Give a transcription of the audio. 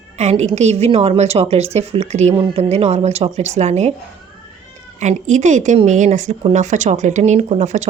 And ఇంకా ఇవి normal చాక్లెట్సే, full cream ఉంటుంది నార్మల్ చాక్లెట్స్ లానే. అండ్ ఇదైతే మెయిన్ అసలు కునాఫా చాక్లెట్. నేను కునాఫా.